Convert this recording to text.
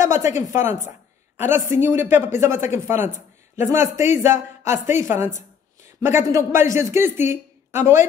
Bataki Mfaransa. Ata sinyi ule pepa pesa bataki Mfaransa. Lazima asteiza astei Faransa. Makati mtu kubali Yesu Kristi amba.